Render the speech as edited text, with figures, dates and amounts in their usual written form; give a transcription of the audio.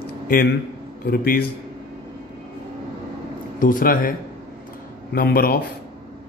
In rupees, दूसरा है number of.